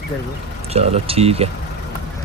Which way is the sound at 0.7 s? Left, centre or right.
Right.